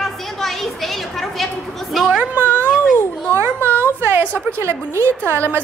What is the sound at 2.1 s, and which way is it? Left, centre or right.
Speech, right.